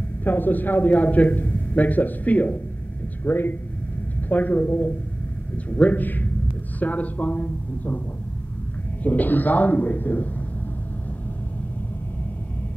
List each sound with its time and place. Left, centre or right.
0.2 s a man's voice: left
3.3 s a man's voice: left
4.3 s a man's voice: left
9.0 s a man's voice: left